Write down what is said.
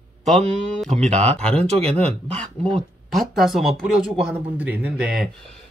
던 겁니다. 다른 쪽에는 막 뭐 받아서 뭐 뿌려주고 하는 분들이 있는데.